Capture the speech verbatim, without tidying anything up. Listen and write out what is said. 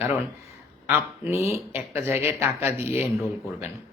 কারণ আপনি একটা জায়গায় টাকা দিয়ে এনরোল করবেন।